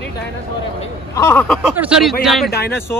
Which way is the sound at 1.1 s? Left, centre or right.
Centre.